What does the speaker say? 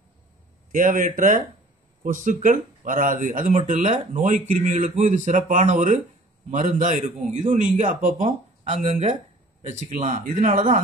தேவையற்ற கொசுக்கள் வராது. அது மட்டும் இல்லை, நோய் கிருமிகளுக்கும் இது சிறப்பான ஒரு மருந்தாக இருக்கும். இதுவும் நீங்கள் அப்பப்போ அங்கங்கே வச்சுக்கலாம். இதனால தான்.